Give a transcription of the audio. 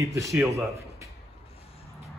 Keep the shield up.